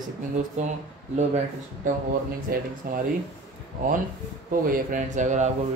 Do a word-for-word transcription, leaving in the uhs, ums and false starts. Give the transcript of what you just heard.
सकते हैं दोस्तों, low battery shutdown warning settings हमारी ऑन हो गई है फ्रेंड्स। अगर आपको।